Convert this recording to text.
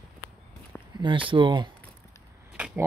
Nice little